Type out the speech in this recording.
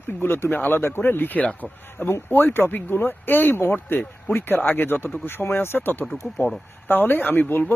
টপিকগুলো তুমি আলাদা করে লিখে রাখো এবং ওই টপিকগুলো এই মুহূর্তে পরীক্ষার আগে যতটুকু সময় আছে ততটুকু পড়ো। তাহলেই আমি বলবো।